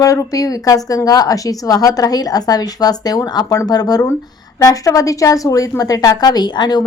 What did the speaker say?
रूपी विकासगंगा अशीच वाहत राहील असा विश्वास देऊन आपण भरभरून राष्ट्रवादीच्या झोळीत मते टाकावी आणि.